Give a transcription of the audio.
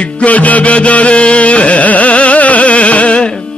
ದಿಗ್ಗಜ ಬೆದರೆ.